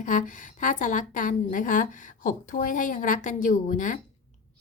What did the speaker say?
นะคะ ถ้าจะรักกันนะคะ6ถ้วยถ้ายังรักกันอยู่นะ